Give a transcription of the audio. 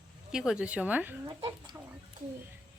কি করছো সোমা? মোটর চালাচ্ছি।